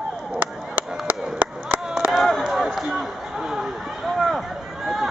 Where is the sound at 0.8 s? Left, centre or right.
Centre.